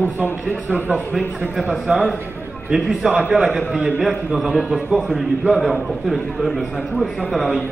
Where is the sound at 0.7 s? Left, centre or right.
Left.